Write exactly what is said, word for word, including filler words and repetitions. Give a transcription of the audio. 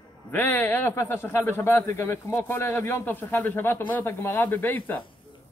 וערב פסח שחל בשבת זה גם כמו כל ערב יום טוב שחל בשבת, אומרת הגמרא בביצה.